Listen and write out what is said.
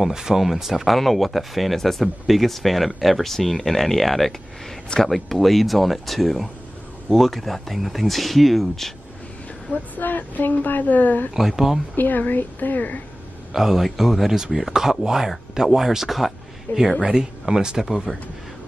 On the foam and stuff. I don't know what that fan is. That's the biggest fan I've ever seen in any attic. It's got like blades on it too. Look at that thing. That thing's huge. What's that thing by the light bulb? Yeah, right there. Oh, like, oh, that is weird. A cut wire. That wire's cut. Here, ready? I'm gonna step over.